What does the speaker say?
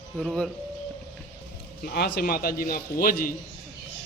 બરોબર. આ છે માતાજીના ભુવોજી.